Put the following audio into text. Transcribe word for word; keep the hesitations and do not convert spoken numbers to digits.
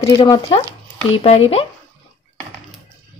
ରାତ୍ରିରେ ମଧ୍ୟ ପିଇପାରିବେ।